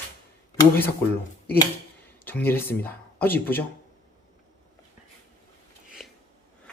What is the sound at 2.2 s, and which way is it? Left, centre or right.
Speech, centre.